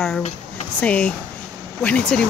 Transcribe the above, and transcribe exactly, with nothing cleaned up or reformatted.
Saying went into the